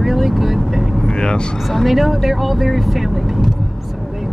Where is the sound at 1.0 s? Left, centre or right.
Left.